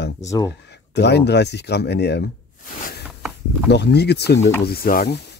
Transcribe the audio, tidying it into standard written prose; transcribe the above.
So. 33 Gramm NEM. Noch nie gezündet, muss ich sagen.